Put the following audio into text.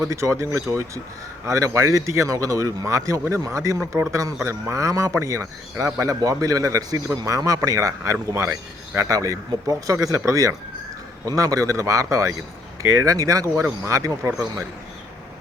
ചോദ്യങ്ങൾ ചോദിച്ച് അതിനെ വഴിതെറ്റിക്കാൻ നോക്കുന്ന ഒരു മാധ്യമ പ്രവർത്തനം എന്ന് പറഞ്ഞാൽ മാമാപ്പണി ചെയ്യണം. എടാ, വല്ല ബോംബെയിൽ വല്ല റെഡ് സ്ട്രീറ്റിൽ പോയി മാമാപ്പണി എടാ അരുൺകുമാറെ. വേട്ടാവളി പോക്സോ കേസിലെ പ്രതിയാണ്. ഒന്നാം പ്രതി വന്നിരുന്ന വാർത്ത വായിക്കുന്നു. കിഴങ്ങ്. ഇതിനൊക്കെ ഓരോ മാധ്യമ പ്രവർത്തകന്മാർ.